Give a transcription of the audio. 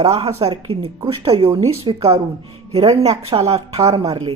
वराहासारखी निकृष्ट योनी स्वीकारून हिरण्याक्षाला ठार मारले.